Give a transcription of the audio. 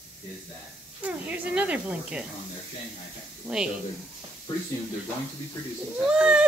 Is that Oh, here's another blanket. On their Shanghai factory. Wait. So pretty soon they're going to be producing What?